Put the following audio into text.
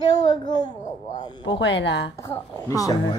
会跟我玩吗？不会啦。你想玩。